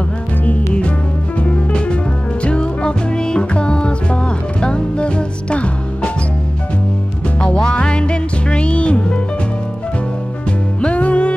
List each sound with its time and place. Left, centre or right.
1.4 s music: left
7.3 s music: left
10.8 s music: left